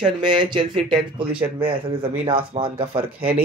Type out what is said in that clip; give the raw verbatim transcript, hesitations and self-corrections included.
में, Chelsea tenth position में, ऐसा कोई ज़मीन आसमान का फ़र्क है नहीं।